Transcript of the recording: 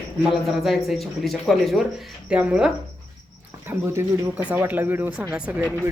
मला जरा जायचं आहे छकुलीच्या कॉलेजवर, त्यामुळं थांबवते. व्हिडिओ कसा वाटला व्हिडिओ सांगा सगळ्यांनी.